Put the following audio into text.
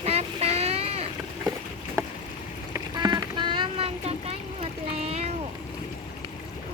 ป๊าป๊า ป๊าป๊ามันจะใกล้หมดแล้ว